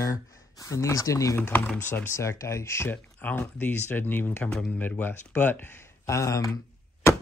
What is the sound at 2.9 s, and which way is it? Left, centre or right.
Speech, left.